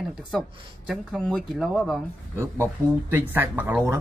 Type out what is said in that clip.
និងទឹកស៊ុបអញ្ចឹងក្នុង1គីឡូបង បើពូទិញសាច់1គីឡូហ្នឹង។